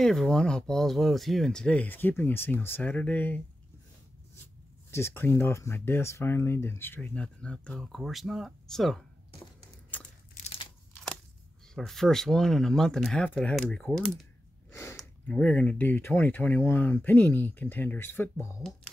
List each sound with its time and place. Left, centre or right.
0.0 s speech: centre
4.9 s speech: centre
10.3 s crumpling: left
11.7 s speech: centre
14.7 s gasp: centre
15.0 s speech: centre